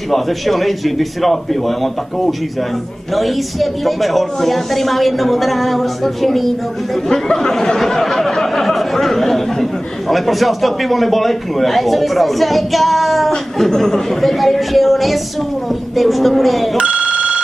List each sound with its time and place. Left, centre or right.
0.1 s speech: centre
13.6 s speech: centre
16.7 s telephone bell ringing: right